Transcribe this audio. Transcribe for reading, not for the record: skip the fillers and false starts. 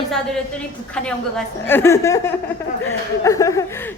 인사드렸더니 북한에 온 것 같습니다.